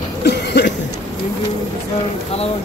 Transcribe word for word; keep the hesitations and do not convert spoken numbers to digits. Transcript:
কিন্তু স্যার।